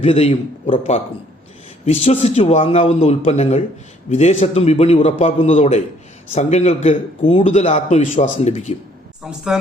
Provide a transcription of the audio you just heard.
ലഭ്യതയും ഉറപ്പാക്കും. വിശ്വസിച്ചു വാങ്ങാവുന്ന ഉൽപ്പന്നങ്ങൾ വിദേശത്തും വിപണി ഉറപ്പാക്കുന്നതോടെ സംഘങ്ങൾക്ക് കൂടുതൽ ആത്മവിശ്വാസം ലഭിക്കും. സംസ്ഥാന.